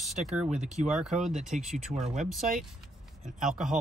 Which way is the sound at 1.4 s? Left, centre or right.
Right.